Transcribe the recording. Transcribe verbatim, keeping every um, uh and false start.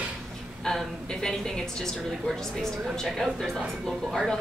Um, if anything, it's just a really gorgeous space to come check out. There's lots of local art on